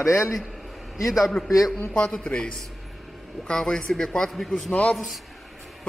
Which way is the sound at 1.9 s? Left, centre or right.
Left.